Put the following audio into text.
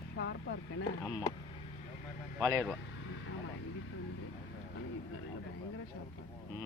ஷார்ப்பாக இருக்குண்ணே. ஆமாம், பழைய ரூபா. ஆமாம், இதுக்கு வந்து ஆனால் இது நல்லா பயங்கர ஷார்ப்பாக. ம்.